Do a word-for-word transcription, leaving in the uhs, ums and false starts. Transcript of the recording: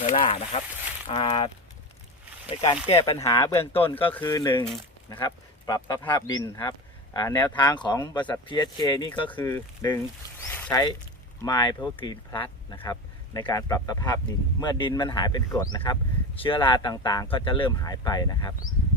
ชื้อรานะครับอ่า ในการแก้ปัญหาเบื้องต้นก็คือหนึ่งนะครับปรับสภาพดินครับอ่าแนวทางของบริษัท พี เอช เค นี่ก็คือ หนึ่ง ใช้ My Power Green Plus นะครับในการปรับสภาพดิน เมื่อดินมันหายเป็นกรดนะครับ เชื้อราต่างๆ ก็จะเริ่มหายไปนะครับ